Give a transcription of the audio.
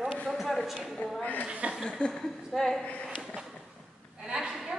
Don't try to cheat and go around it. Stay. And actually,